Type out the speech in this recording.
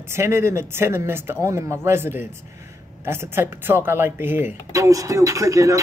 Tenant in the tenements to owning my residence. That's the type of talk I like to hear. Phone still clicking, I'm